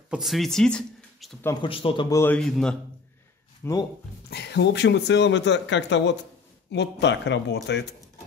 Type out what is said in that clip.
Подсветить, чтобы там хоть что-то было видно. Ну, в общем и целом это как-то вот так работает.